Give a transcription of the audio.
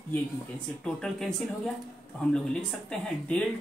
ये भी cancel, total cancel हो गया। तो हम लोग लिख सकते हैं डेल।